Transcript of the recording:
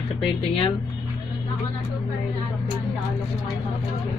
Sa painting yan? Ano ko ngayon.